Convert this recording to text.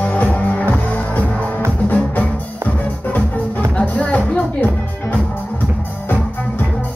Начинает Милкин.